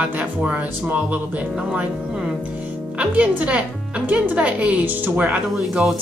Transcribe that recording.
That for a small little bit, and I'm like, I'm getting to that age to where I don't really go.